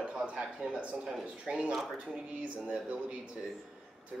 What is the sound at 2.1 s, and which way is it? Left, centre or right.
Speech, centre.